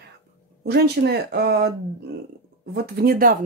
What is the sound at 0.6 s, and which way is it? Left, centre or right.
Speech, right.